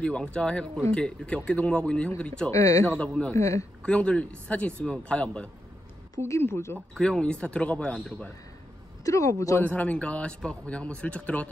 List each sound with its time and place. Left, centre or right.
0.0 s speech: centre
2.5 s speech: left
3.1 s speech: centre
3.3 s speech: left
3.8 s speech: centre
6.4 s speech: left
7.0 s speech: centre
9.0 s speech: left
9.6 s speech: left